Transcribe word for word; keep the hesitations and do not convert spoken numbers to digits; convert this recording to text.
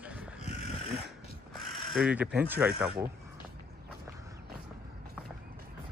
여기 이렇게 벤치가 있다고.